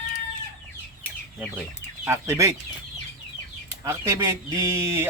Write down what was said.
Siyempre. Activate. Activate the